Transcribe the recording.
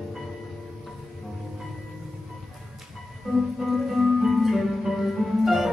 (no speech)